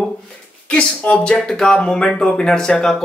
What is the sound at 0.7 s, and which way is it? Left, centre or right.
Speech, centre.